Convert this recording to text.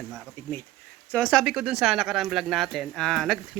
Mga kapigmate. So sabi ko dun sa nakaraang vlog natin,